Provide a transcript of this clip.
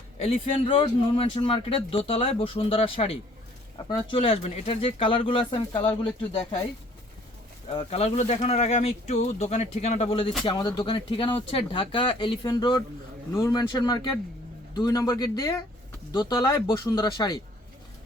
Elephant road, নূর mansion মার্কেটের দোতলায় বসুন্ধরা শাড়ি, আপনারা চলে আসবেন। এটার যে কালারগুলো আছে আমি কালারগুলো একটু দেখাই। কালারগুলো দেখানোর আগে আমি একটু দোকানের ঠিকানাটা বলে দিচ্ছি। আমাদের দোকানের ঠিকানা হচ্ছে ঢাকা এলিফ্যান্ট রোড, নূর ম্যানশন মার্কেট, 2 নম্বর গেট দিয়ে দোতলায় বসুন্ধরা শাড়ি।